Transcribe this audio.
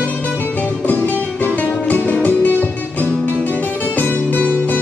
(no speech)